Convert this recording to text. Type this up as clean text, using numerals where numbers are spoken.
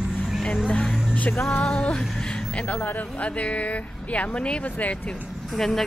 And Chagall and a lot of other, yeah, Monet was there too. Ganda.